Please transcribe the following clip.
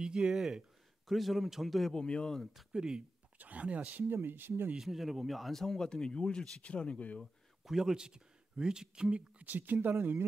이게 그래서 여러분 전도해 보면 특별히 전에 한 10년, 20년 전에 보면 안상훈 같은 경우 유월절 지키라는 거예요. 구약을 왜 지킨다는 의미는.